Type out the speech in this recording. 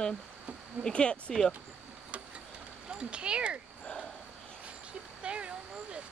I can't see you. I don't care. Keep it there. Don't move it.